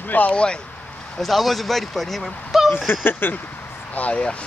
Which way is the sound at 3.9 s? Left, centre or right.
Left.